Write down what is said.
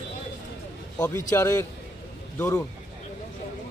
অবিচারের দরুন।